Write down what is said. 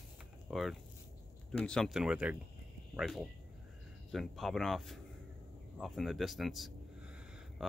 Or doing something with their rifle. It's been popping off in the distance.